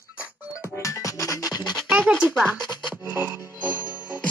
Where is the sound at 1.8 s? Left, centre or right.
Centre.